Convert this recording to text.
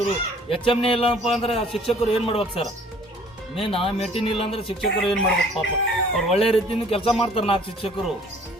HMನೇ ಇಲ್ಲಪ್ಪ ಅಂದ್ರೆ ಶಿಕ್ಷಕರು ಏನು ಮಾಡ್ಬೇಕು ಸರ್? ಮೇನ್ ಮೇಟಿನ್ ಇಲ್ಲ ಅಂದ್ರೆ ಶಿಕ್ಷಕರು ಏನು ಮಾಡ್ಬೇಕು ಪಾಪ? ಅವ್ರು ಒಳ್ಳೆ ರೀತಿಯಿಂದ ಕೆಲಸ ಮಾಡ್ತಾರೆ ನಾಲ್ಕು ಶಿಕ್ಷಕರು.